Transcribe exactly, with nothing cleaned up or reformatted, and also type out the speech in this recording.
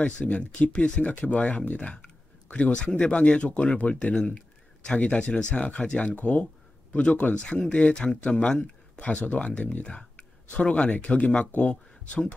있으면 깊이 생각해 보아야 합니다. 그리고 상대방의 조건을 볼 때는 자기 자신을 생각하지 않고 무조건 상대의 장점만 봐서도 안 됩니다. 서로 간에 격이 맞고 성품